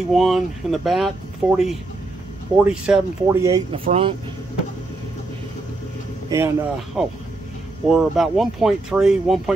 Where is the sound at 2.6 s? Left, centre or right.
Centre; by 4.2 s right.